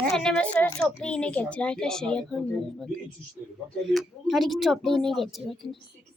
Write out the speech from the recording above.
Anneme söyle, toplu iğne getir. Arkadaşlar, yapamıyoruz bakın. Hadi git toplu iğne getir bakın.